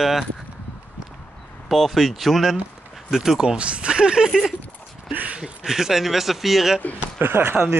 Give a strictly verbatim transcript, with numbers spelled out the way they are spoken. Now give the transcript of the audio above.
Uh, Paviljoenen, de toekomst. We zijn nu met z'n vieren. We gaan nu.